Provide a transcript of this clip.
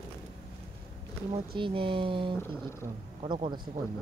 気持ちいいね、キジくん。ゴロゴロすごいね。